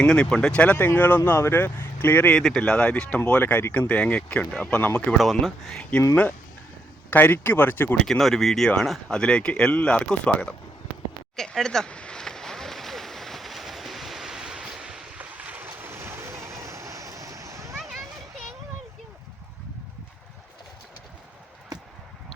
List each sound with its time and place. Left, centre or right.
0.0 s speech: centre
2.4 s speech: centre
5.1 s speech: centre
7.1 s speech: left
7.9 s speech: centre
11.3 s a sound: centre; by 17.7 s right
17.7 s a sound: centre